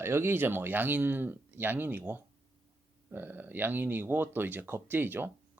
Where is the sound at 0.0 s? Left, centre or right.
Right.